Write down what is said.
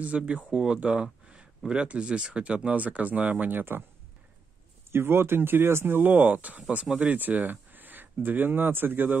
Из обихода. Вряд ли здесь хоть одна заказная монета. И вот интересный лот. Посмотрите. 12 годовых.